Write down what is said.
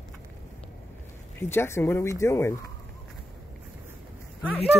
Hey, Jackson, what are we doing? What are we doing?